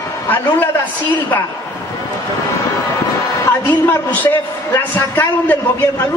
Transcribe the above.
A Lula da Silva, a Dilma Rousseff, la sacaron del gobierno. A